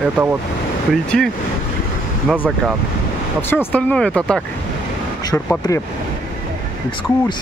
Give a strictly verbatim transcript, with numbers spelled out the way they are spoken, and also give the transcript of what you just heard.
Это вот прийти на закат. А все остальное это так, ширпотреб. Экскурсии.